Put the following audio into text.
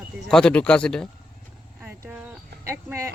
কতটুকু কাজ এটা? এটা এক।